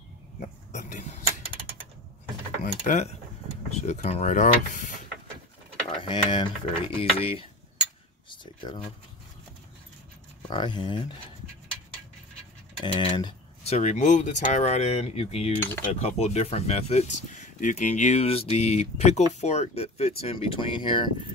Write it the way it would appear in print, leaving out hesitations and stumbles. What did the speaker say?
No, like that. Should come right off by hand, very easy. Just take that off by hand. And to remove the tie rod end, you can use a couple of different methods. You can use the pickle fork that fits in between here.